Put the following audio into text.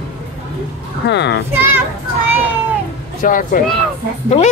Huh. Chocolate. Chocolate. Who